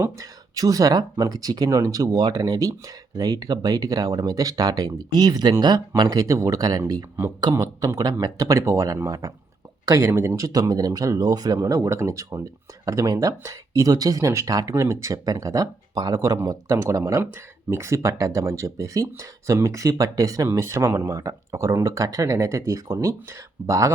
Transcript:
చూసారా, మనకి చికెన్లో నుంచి వాటర్ అనేది లైట్గా బయటికి రావడం అయితే స్టార్ట్ అయింది. ఈ విధంగా మనకైతే ఉడకాలండి. ముక్క మొత్తం కూడా మెత్తపడిపోవాలన్నమాట. ఒక్క 8 నుంచి 9 నిమిషాలు లో ఫ్లేమ్లోనే ఉడకనిచ్చుకోండి. అర్థమైందా? ఇది వచ్చేసి నేను స్టార్టింగ్లో మీకు చెప్పాను కదా, పాలకూర మొత్తం కూడా మనం మిక్సీ పట్టేద్దామని చెప్పేసి. సో మిక్సీ పట్టేసిన మిశ్రమం అనమాట. ఒక 2 కట్టలు నేనైతే తీసుకొని బాగా.